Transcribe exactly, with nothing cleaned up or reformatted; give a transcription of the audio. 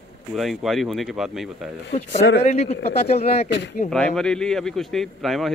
पूरा इंक्वायरी होने के बाद में ही बताया जाता है। कुछ प्राइमरीली कुछ पता चल रहा है कि क्यों? प्राइमरीली अभी कुछ नहीं, प्राइमा।